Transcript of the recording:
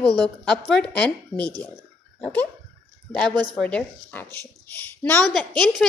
Will look upward and medial. Okay, that was for their action. Now the